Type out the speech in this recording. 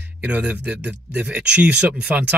You know, they've achieved something fantastic.